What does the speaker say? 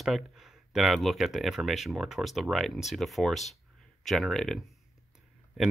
Then I would look at the information more towards the right and see the force generated. And